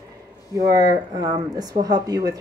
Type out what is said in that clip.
This will help you with